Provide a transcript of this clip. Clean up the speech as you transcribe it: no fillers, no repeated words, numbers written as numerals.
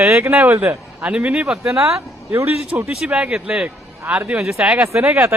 एक नाही बोलत. आणि मी नाही फक्त ना एवढीशी छोटीशी बॅग घेतली एक अर्धी, म्हणजे सॅग असते नाही का.